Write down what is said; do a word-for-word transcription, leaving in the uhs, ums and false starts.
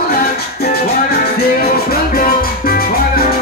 Llegamos pronto.